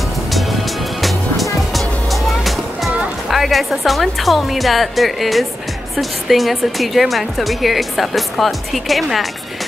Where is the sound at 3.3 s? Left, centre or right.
Centre.